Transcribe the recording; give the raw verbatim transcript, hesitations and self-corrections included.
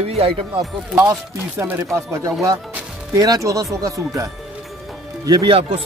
भी आइटम आपको last piece है मेरे पास बचा हुआ, तेरह चौदह सौ का सूट है, ये भी आपको।